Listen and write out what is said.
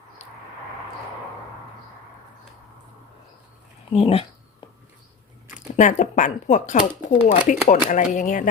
นี่นะ น่าจะปั่นพวกข้าวคั่วพริกป่นอะไรอย่างเงี้ย